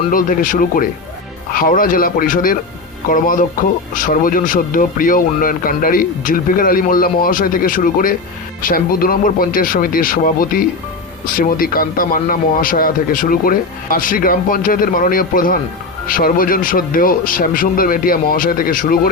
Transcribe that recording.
মণ্ডল থেকে শুরু করে হাওড়া জেলা পরিষদের কর্মাধ্যক্ষ সর্বজন শ্রদ্ধেয় প্রিয় উন্নয়ন কাণ্ডারি জুলফিকার আলী মোল্লা মহাশয় থেকে শুরু করে শ্যামপুর ২ নম্বর পঞ্চায়েত সমিতির সভাপতি শ্রীমতী কান্তা মান্না মহাশয়া থেকে শুরু করে আশ্রী গ্রাম পঞ্চায়েতের মাননীয় প্রধান সর্বজন শ্রদ্ধেয় শ্যামসুন্দর মেটিয়া মহাশয় থেকে শুরু করে।